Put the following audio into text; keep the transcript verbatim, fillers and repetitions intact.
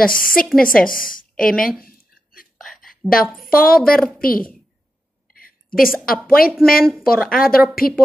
The sicknesses, amen, the poverty, disappointment for other people.